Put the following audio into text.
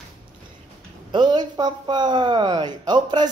Oi, papai. Olha o